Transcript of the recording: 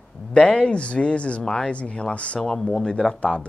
10 vezes mais em relação à monoidratada.